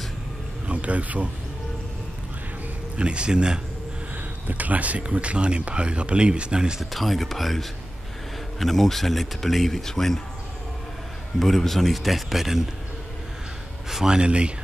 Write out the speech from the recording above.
I'll go for. And it's in the classic reclining pose. I believe it's known as the tiger pose. And I'm also led to believe it's when Buddha was on his deathbed and finally